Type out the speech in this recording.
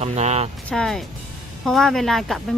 ทำนา ใช่ เพราะว่าเวลากลับไป